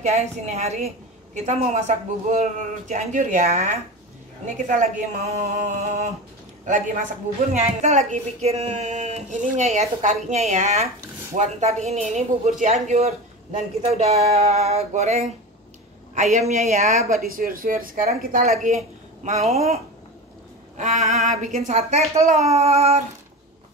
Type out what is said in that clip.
Guys, ini hari kita mau masak bubur Cianjur ya. Ini kita lagi masak buburnya. Kita lagi bikin ininya ya, tuh karinya ya. Buat ntar ini bubur Cianjur. Dan kita udah goreng ayamnya ya buat disuir-suir. Sekarang kita lagi mau bikin sate telur.